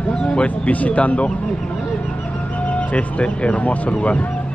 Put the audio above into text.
pues visitando este hermoso lugar.